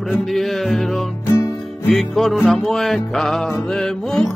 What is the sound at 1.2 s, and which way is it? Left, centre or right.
Music, left.